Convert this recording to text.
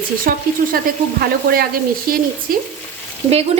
সব কিছুর সাথে খুব ভালো করে আগে মিশিয়ে নিচ্ছি। বেগুন।